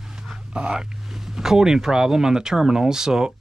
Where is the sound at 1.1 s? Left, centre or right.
Centre.